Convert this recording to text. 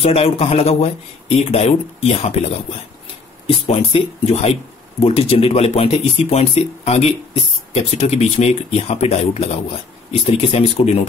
दूसरा डायोड कहाँ लगा हुआ है, एक डायोड यहाँ पे लगा हुआ है। इस पॉइंट से जो high voltage generate वाले पॉइंट है, इसी पॉइंट से आगे इस कैपेसिटर के बीच में एक यहाँ पे डायोड लगा हुआ है। इस तरीके से हम इसको डिनोट।